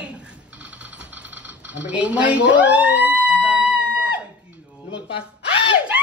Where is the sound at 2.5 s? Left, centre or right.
Centre.